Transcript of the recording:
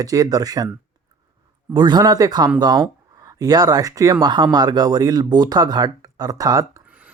दर्शन. बुलढाणा ते खामगाव या राष्ट्रीय महामार्गावरील बोथा घाट अर्थात.